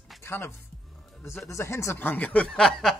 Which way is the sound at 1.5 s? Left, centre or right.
Left.